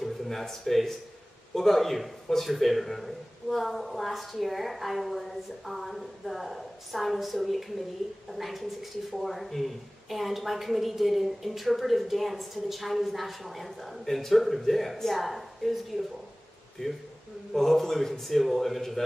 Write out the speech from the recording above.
Within that space. What about you? What's your favorite memory? Well, last year I was on the Sino-Soviet Committee of 1964, and my committee did an interpretive dance to the Chinese national anthem. Interpretive dance? Yeah, it was beautiful. Beautiful. Mm-hmm. Well, hopefully we can see a little image of that.